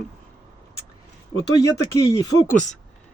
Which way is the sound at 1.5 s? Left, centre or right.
Centre.